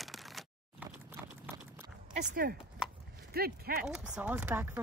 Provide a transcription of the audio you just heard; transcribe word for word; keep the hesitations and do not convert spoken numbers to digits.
Esther, good catch. Oh, Saul's back from.